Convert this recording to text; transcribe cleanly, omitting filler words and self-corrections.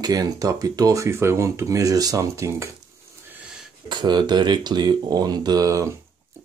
Can tap it off if I want to measure something directly on the